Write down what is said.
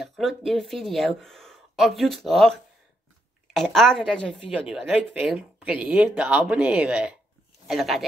Gloednieuwe video op YouTube. En als je deze video nu wel leuk vindt, klik hier te abonneren. En dan gaat.